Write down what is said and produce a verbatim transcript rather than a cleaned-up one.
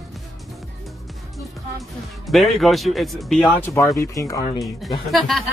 Who's constantly There you go. She, it's Biatch Barbie Pink Army.